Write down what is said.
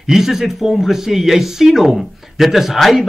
Jesus het vir hom gesê, jy sien hom, dit is hy.